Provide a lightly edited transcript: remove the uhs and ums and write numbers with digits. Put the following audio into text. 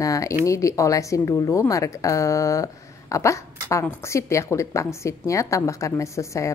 Nah, ini diolesin dulu pangsit ya, kulit pangsitnya, tambahkan meses.